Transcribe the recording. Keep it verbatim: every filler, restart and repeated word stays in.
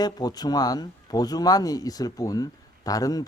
보충한 보주만이 있을 뿐 다른.